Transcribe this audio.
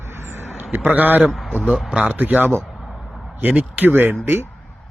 ഇപ്രകാരം ഒന്ന് പ്രാർത്ഥിക്കാമോ? എനിക്ക് വേണ്ടി.